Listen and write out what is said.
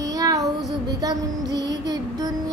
أعوذ بك من ضيق الدنيا.